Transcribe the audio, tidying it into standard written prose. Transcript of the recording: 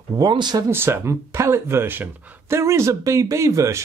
177 pellet version. There is a BB version.